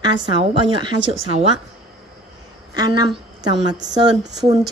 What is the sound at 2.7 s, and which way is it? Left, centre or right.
A woman's voice, centre.